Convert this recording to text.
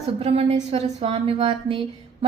సుబ్రహ్మణ్యేశ్వర స్వామి వారిని.